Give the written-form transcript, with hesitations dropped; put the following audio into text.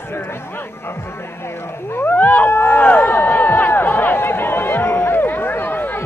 Of the venue.